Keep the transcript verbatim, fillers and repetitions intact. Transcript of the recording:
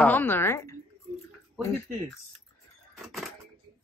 Home though, right? Look at this.